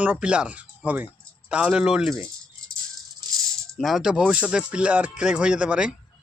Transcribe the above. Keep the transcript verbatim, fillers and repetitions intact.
Pillar হবে, তাহলে load নেবে, নাহলে তো ভবিষ্যতে পিলার ক্র্যাক হয়ে যেতে পারে।